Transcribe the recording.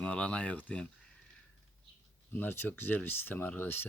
Olana yok diyeyim. Bunlar çok güzel bir sistem arkadaşlar.